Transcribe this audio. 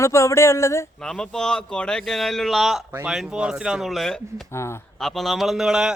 നമ്മളിപ്പോ എവിടെയാ ഉള്ളത്? നമ്മിപ്പോ കൊടൈക്കനാലിലുള്ള പൈൻ ഫോറസ്റ്റിലാണുള്ളത്. അപ്പൊ നമ്മളിന്നിവിടെ.